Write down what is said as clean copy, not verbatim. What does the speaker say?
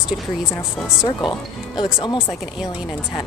Degrees in a full circle. It looks almost like an alien antenna.